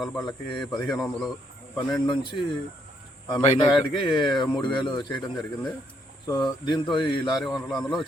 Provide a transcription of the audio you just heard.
బళ్ళకి 1500, 12 నుంచి మిగతా వాటికి 3000 చేయడం జరిగింది. సో దీంతో ఈ లారీ ఓనర్లు అందులో.